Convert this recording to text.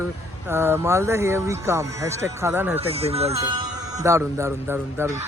Malda here we come, #Khadaan, #Bengal। দারুণ দারুণ দারুণ দারুণ।